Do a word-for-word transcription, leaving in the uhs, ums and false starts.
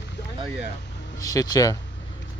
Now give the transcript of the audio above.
Oh yeah. Shit, yeah.